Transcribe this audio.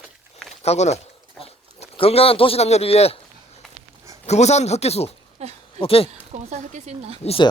광고는 건강한 도시 남녀를 위해 금오산 헛개수. 오케이. 검사 섞일 수 있나? 있어요.